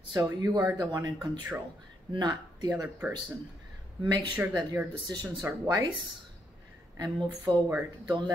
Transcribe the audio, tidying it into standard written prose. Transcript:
So you are the one in control, not the other person. Make sure that your decisions are wise and move forward. Don't let